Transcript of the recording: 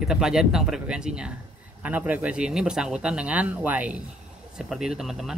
Kita pelajari tentang frekuensinya. Karena frekuensi ini bersangkutan dengan Y. Seperti itu teman-teman.